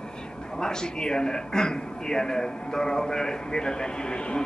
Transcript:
A másik ilyen darab, véletlen kiderült.